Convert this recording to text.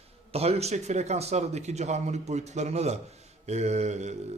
Daha yüksek frekanslarda da ikinci harmonik boyutlarına da